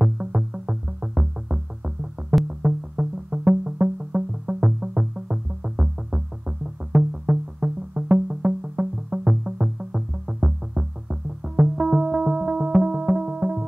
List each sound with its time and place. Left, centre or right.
0.0 s music: right